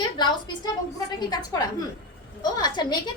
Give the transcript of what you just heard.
Blouse পিসটা এবং পুরোটা কি কাজ করা? ও আচ্ছা, নেকে।